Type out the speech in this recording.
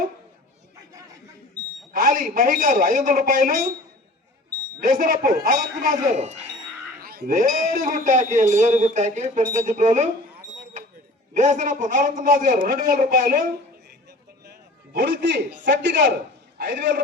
కాళీ మహి గారు 500 రూపాయలు. బెసరపు నాగార్జున గారు very good tackle, very good tackle. Penuganchiprolu. Besarapu Nagarjuna గారు 2000 రూపాయలు. బుడితి సట్టి గారు 5000.